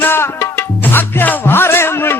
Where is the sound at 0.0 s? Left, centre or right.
Left.